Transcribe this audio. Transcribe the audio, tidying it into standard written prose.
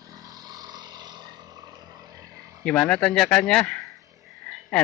Gimana tanjakannya?